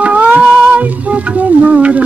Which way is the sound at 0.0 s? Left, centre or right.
Right.